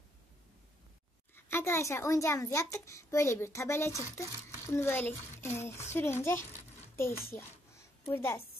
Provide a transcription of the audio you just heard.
Arkadaşlar, oyuncağımızı yaptık. Böyle bir tabela çıktı. Bunu böyle sürünce değişiyor. Burada.